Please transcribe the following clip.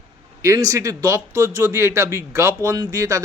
NCT দপ্তর যদি এটা বিজ্ঞাপন দিয়ে তাদের।